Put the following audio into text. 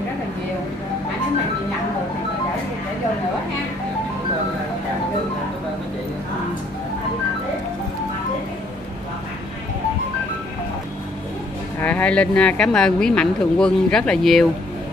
Rất là nhiều. Nếu mà chị nhận được thì chị để vô nữa ha. Cảm ơn mấy chị. Hai Linh cảm ơn quý Mạnh Thường Quân rất là nhiều.